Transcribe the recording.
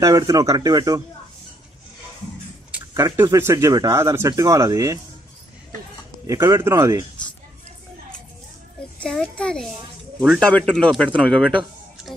ఉల్టా పెడుతున్నావు, కరెక్ట్ పెట్టు. కరెక్ట్ సెట్ చేయబెట్టా, దానికి సెట్ కావాలి. అది ఎక్కడ పెడుతున్నావు? అది ఉల్టా పెడుతున్నావు, ఇక పెట్టు.